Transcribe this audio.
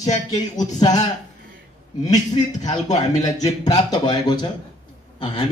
केही उत्साह मिश्रित खालको हामीलाई जे प्राप्त भएको छ। हामी।